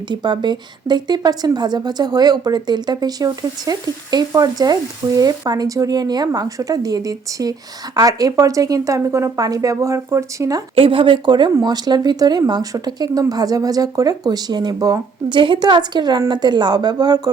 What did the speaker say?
বৃদ্ধি পাবে। দেখতেই পাচ্ছেন ভাজা ভাজা হয়ে উপরে তেলটা ভেসে উঠেছে। ঠিক এই পর্যায়ে ধুয়ে পানি ঝরিয়ে নেওয়া মাংসটা দিয়ে দিচ্ছি। আর এই পর্যায়ে কিন্তু আমি কোনো পানি ব্যবহার করছি না। এইভাবে করে মশলার ভিতরে মাংসটাকে একদম ভাজা ভাজা করে কষিয়ে নেব। যেহেতু আজকের রান্নাতে লাউ ব্যবহার করব।